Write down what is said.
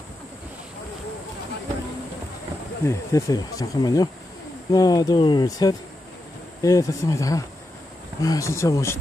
네, 됐어요. 잠깐만요. 하나, 둘, 셋. 예, 됐습니다. 아, 진짜 멋있다.